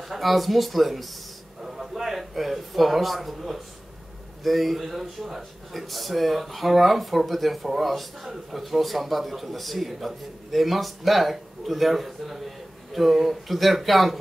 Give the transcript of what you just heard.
As Muslims, first, it's haram, forbidden for us to throw somebody to the sea, but they must back to their country.